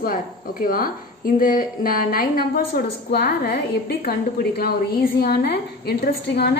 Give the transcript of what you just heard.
Square, ஓகேவா? இந்த 9 நம்பர்ஸோட ஸ்கொயரை எப்படி கண்டுபிடிக்கலாம், ஒரு ஈஸியான இன்ட்ரெஸ்டிங்கான.